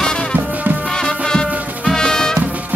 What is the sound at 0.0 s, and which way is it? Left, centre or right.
Music, centre.